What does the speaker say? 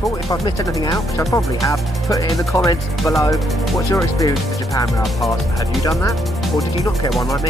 If I've missed anything out, which I probably have, put it in the comments below. What's your experience with the Japan Rail Pass? Have you done that? Or did you not get one like me?